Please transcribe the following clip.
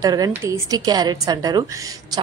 కానీ tasty carrots అంటారు.